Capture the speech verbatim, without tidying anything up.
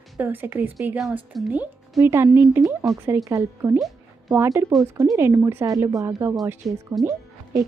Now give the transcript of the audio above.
దోశ క్రిస్పీగా వస్తుంది. వీటన్నింటిని ఒకసారి కలుపుకొని వాటర్ పోసుకొని రెండు మూడు సార్లు బాగా వాష్ చేసుకొని.